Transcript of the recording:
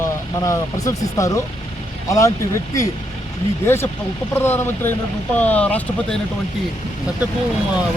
మన ప్రశంసిస్తారు. అలాంటి వ్యక్తి ఈ దేశ ఉప ప్రధానమంత్రి అయినటువంటి, ఉప రాష్ట్రపతి అయినటువంటి.